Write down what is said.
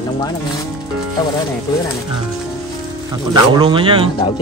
Năm ngoái nó có qua đó nè, cái lứa này nè. À, có đậu luôn á chứ. Đậu.